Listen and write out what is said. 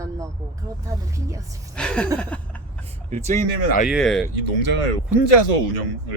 안 나고 그렇다는 핑계였습니다. 일쟁이님은 아예 이 농장을 혼자서 운영을.